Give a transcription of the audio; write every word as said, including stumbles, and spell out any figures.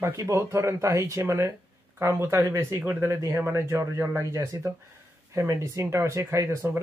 ବାକି ବହୁତ ଥର ଏନ୍ତା ହେଇଛେ, ମାନେ କାମ ବୁତା ବି ବେଶୀ କରିଦେଲେ ଦିହେଁ ମାନେ ଜର ଜର ଲାଗି ଯାଏସି, ତ ହେ ମେଡିସିନଟା ଅଛେ, ଖାଇଦେସୁଁ।